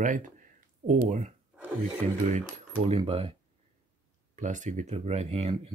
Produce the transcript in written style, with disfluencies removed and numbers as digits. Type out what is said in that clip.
Right? Or we can do it holding by plastic with the right hand.